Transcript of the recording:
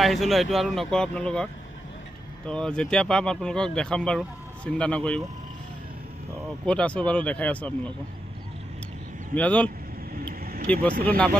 আহিছিলোঁ, সেইটো আৰু নকওঁ আপোনালোকক। তো যেতিয়া পাম আপোনালোকক দেখাম বাৰু, চিন্তা নকৰিব। তো ক'ত আছোঁ বাৰু দেখাই আছোঁ আপোনালোকক। মিৰাজুল, কি বস্তুটো নাপালে?